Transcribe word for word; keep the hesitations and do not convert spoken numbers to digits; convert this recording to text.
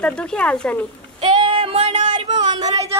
त दुखिहाल्छ नि। ए महिनावारी पो भन्दो रहेछ।